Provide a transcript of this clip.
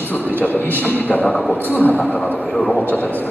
2って言っちゃうと EC って言ったらなんかこう通販なんかなとかいろいろ思っちゃったりする。